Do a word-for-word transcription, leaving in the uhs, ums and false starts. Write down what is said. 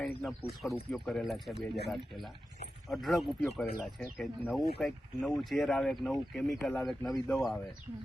રાસાયણિકના પુષ્કળ ઉપયોગ કરેલા છે. બે હજાર આઠ પહેલાં અઢળક ઉપયોગ કરેલા છે કે નવું કંઈક નવું ઝેર આવે, કે નવું કેમિકલ આવે, કે નવી દવા આવે.